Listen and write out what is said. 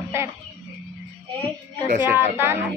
Kesehatan.